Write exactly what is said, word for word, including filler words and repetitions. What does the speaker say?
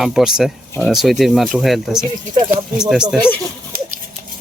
পড়ছে, সুইটির মা টুকাই হেলতেছে আস্তে আস্তে।